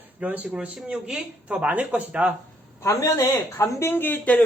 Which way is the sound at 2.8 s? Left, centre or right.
Left.